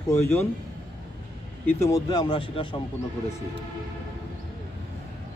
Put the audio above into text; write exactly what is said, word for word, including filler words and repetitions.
প্রয়োজন, ইতিমধ্যে আমরা সেটা সম্পন্ন করেছি।